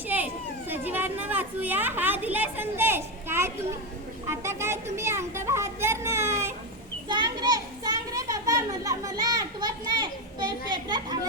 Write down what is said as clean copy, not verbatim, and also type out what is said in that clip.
सजीवांना वाचूया हा दिलाय संदेश. काय तुम्ही आता काय तुम्ही अंगठा बहादर नाही. सांग रे, सांग रे बाबा, मला मला आठवत नाही. पेपरात आलं.